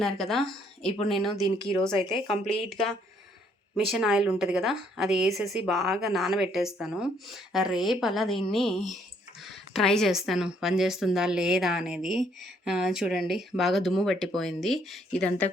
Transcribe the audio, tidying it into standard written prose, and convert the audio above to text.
కదా, ఇప్పుడు నేను దీనికి ఈరోజు అయితే కంప్లీట్గా మిషన్ ఆయిల్ ఉంటుంది కదా, అది వేసేసి బాగా నానబెట్టేస్తాను. రేపు అలా దీన్ని ట్రై చేస్తాను, పనిచేస్తుందా లేదా అనేది. చూడండి, బాగా దుమ్ము పట్టిపోయింది ఇదంతా.